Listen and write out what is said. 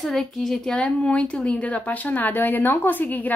Essa daqui, gente, ela é muito linda, eu tô apaixonada. Eu ainda não consegui gravar.